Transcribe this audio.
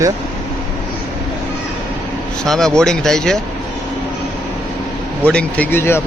સામે બોર્ડિંગ થાય છે, બોર્ડિંગ થઈ ગયું છે.